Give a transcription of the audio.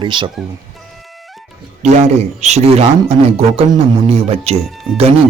શકું. ત્યારે શ્રી રામ અને ગોકર્ણ મુનિ વચ્ચે ઘણી